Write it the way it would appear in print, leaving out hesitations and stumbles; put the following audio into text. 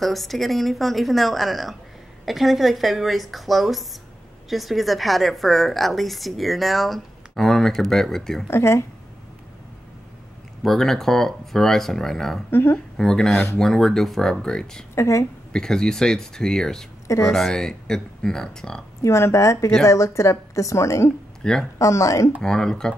Close to getting a new phone, even though, I don't know. I kind of feel like February's close just because I've had it for at least a year now. I want to make a bet with you. Okay. We're going to call Verizon right now. And we're going to ask when we're due for upgrades. Okay. Because you say it's 2 years. It is. No, it's not. You want to bet? Because I looked it up this morning. Yeah. Online. I want to look up.